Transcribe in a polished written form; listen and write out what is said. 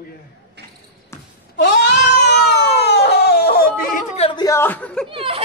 ओ बीच कर दिया।